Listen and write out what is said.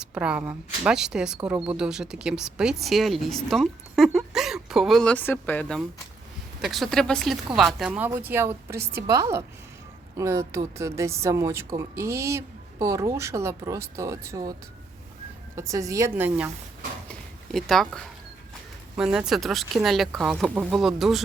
Справа. Бачите, я скоро буду вже таким спеціалістом по велосипедам. Так що треба слідкувати. А мабуть, я от пристібала тут десь замочком і порушила просто оце з'єднання. І так, мене це трошки налякало, бо було дуже.